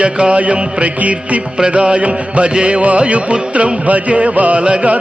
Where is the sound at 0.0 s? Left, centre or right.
Right.